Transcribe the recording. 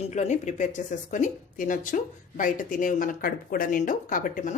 ఇంట్లోనే ప్రిపేర్ చేసేసుకొని తినొచ్చు. బయట తినేవి మన కడుపు కూడా నిండవు. కాబట్టి మనం